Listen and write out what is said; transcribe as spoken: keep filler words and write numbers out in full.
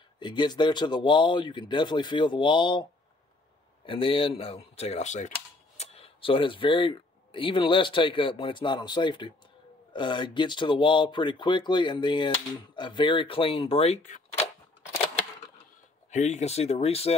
It gets there to the wall. You can definitely feel the wall. And then, no, take it off safety. So it has very, even less take up when it's not on safety. Uh, it gets to the wall pretty quickly, and then a very clean break. Here you can see the reset.